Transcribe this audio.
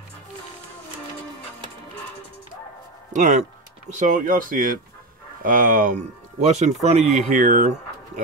All right, so y'all see it. What's in front of you here?